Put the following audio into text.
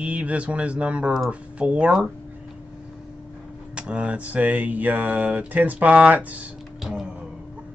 This one is number 4. It's a 10 spots.